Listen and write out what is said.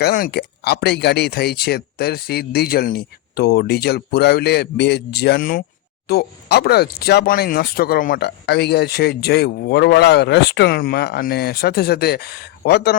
કારણ કે આપણી ગાડી થઈ છે તરસી ડીઝલની, તો ડીઝલ પુરાવી લે 2000નું. તો આપણે ચા પાણી નાસ્તો કરવા માટે આવી ગયા છે જય વરવાળા રેસ્ટોરન્ટમાં અને સાથે સાથે વાતાવરણ.